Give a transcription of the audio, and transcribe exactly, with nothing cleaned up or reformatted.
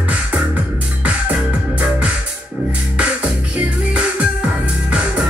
Could you give me a break?